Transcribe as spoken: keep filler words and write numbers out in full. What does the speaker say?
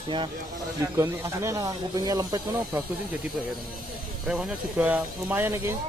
Ya, Ligon aslinya nah, kupingnya lempet ngono bagus ini jadi Pak ya, teman. Rewahnya juga lumayan iki.